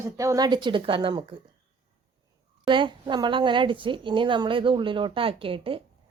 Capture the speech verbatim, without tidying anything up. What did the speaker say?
ഒന്ന് അടിച്ചെടുക്കാം നമുക്ക്. അതെ, നമ്മളങ്ങനെ അടിച്ച് ഇനി നമ്മളിത് ഉള്ളിലോട്ടാക്കിയിട്ട്.